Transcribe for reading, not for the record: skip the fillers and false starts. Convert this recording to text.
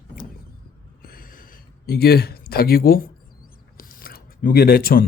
이게 닭이고 요게 레촌.